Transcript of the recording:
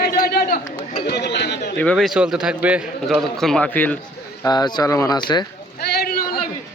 এভাবেই চলতে থাকবে যতক্ষণ মাহফিল চলমান আছে।